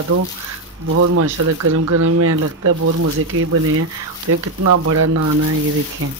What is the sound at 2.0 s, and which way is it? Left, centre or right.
Speech, right.